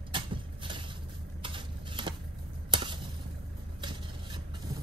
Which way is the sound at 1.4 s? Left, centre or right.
Centre.